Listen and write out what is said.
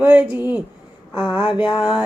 આવ્યા.